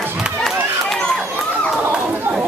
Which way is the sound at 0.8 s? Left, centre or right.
Centre.